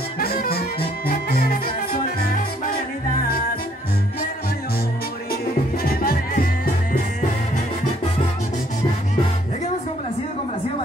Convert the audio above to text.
Estas son las mañanitas del mayor y de Valente. Ya quedamos complacido, complacido.